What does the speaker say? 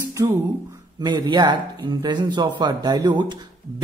Two may react in presence of a dilute.